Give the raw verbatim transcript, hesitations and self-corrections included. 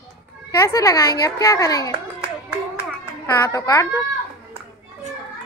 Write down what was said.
कैसे लगाएंगे अब, क्या करेंगे? हाँ तो काट दो।